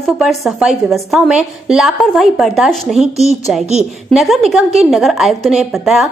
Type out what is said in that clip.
पर सफाई व्यवस्थाओं में लापरवाही बर्दाश्त नहीं की जाएगी। नगर निगम के नगर आयुक्त ने बताया।